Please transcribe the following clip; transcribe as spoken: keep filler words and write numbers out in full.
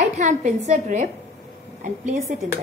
Right hand pincer grip and place it in the